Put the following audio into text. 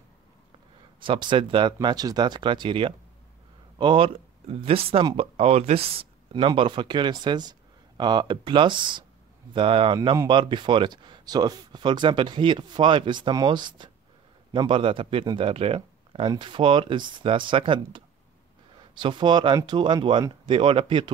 subset that matches that criteria, or this number of occurrences plus the number before it. So if, for example, here 5 is the most number that appeared in the array, and 4 is the second. So 4 and 2 and 1, they all appear.